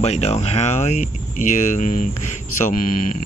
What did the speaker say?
3ដងហើយយើងសូម។